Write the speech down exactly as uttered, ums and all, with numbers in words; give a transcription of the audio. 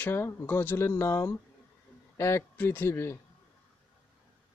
গজলের নাম এক পৃথিবী।